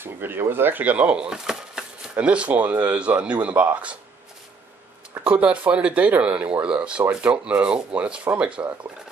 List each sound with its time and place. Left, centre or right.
0.0 s speech: right; by 1.9 s centre
2.1 s speech: right
5.2 s speech: right